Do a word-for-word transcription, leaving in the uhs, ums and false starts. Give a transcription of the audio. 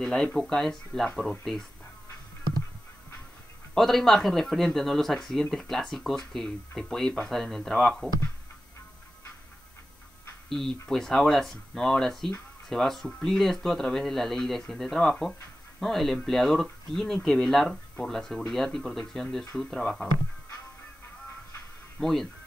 De la época es la protesta. Otra imagen referente, ¿no?, a los accidentes clásicos que te puede pasar en el trabajo. Y pues ahora sí, ¿no? Ahora sí se va a suplir esto a través de la ley de accidente de trabajo, ¿no? El empleador tiene que velar por la seguridad y protección de su trabajador. Muy bien.